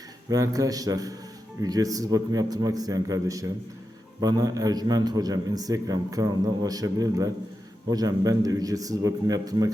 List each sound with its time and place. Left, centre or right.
0.3 s a man's voice: centre